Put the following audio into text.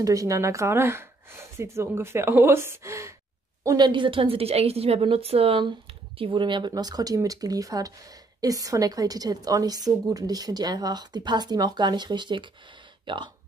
Durcheinander gerade. Sieht so ungefähr aus. Und dann diese Trense, die ich eigentlich nicht mehr benutze, die wurde mir mit Mascotti mitgeliefert. Ist von der Qualität jetzt auch nicht so gut und ich finde die einfach, die passt ihm auch gar nicht richtig. Ja.